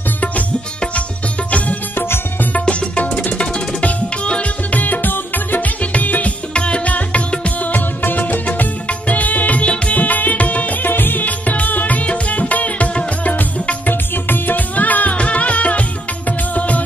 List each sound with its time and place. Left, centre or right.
2.6 s music: left
3.8 s tabla: left
4.7 s music: left
5.8 s music: left
6.5 s music: left
7.7 s music of bollywood: left
8.8 s music: left
10.9 s music: left
14.1 s music: left
16.3 s music of bollywood: left